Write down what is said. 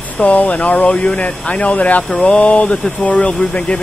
Install an RO unit. I know that after all the tutorials we've been giving